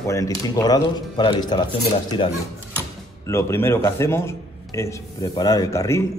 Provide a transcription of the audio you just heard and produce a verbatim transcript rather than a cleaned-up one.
cuarenta y cinco grados para la instalación de las tiras L E D. Lo primero que hacemos es preparar el carril.